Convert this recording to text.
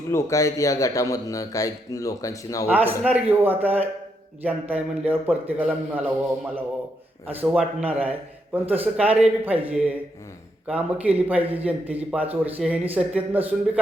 लोक आहेत या गटामधनं, काय लोकांची नावं? असणार घेऊ आता जनता आहे म्हणल्यावर प्रत्येकाला मला व्हावं, मला व्हावं असं वाटणार आहे, पण तसं कार्य बी पाहिजे, कामं केली पाहिजे जनतेची. 5 वर्षे ह्यांनी सत्तेत नसून बी.